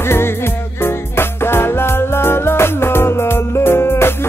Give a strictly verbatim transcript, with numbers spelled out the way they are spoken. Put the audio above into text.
La la la la la la la.